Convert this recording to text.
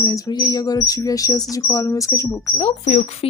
mesmo. E aí agora eu tive a chance de colar no meu sketchbook. Não fui eu que fiz.